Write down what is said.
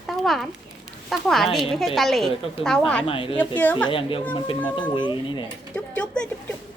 ตาหวาน ตาหวานดิไม่ใช่ตาเหล็ก เปิดก็คือ ตาหวาน สายใหม่เลยแต่ เยิ้มๆอ่ะ เสียอย่างเดียวคือมันเป็นมอเตอร์เวย์นี่แหละ จุ๊บจุ๊บด้วยจุ๊บจุ๊บ